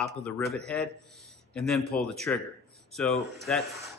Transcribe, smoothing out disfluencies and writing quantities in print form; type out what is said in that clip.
Of the rivet head and then pull the trigger. So that